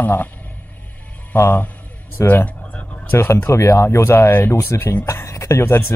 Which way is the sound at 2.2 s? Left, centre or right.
Left.